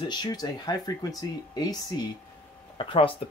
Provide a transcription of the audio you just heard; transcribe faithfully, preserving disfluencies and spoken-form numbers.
It shoots a high frequency A C across the